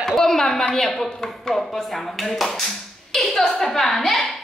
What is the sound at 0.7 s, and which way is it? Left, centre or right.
A woman's voice, centre.